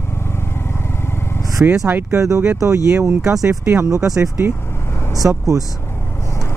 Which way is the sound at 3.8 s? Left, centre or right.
Right.